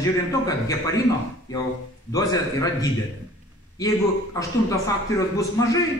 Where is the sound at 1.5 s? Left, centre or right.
Centre.